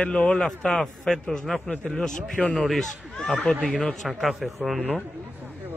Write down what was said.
Θέλω όλα αυτά φέτος να έχουν τελειώσει πιο νωρίς από ό,τι γινόντουσαν κάθε χρόνο.